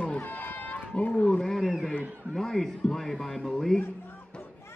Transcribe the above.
Oh, that is a nice play by Malik.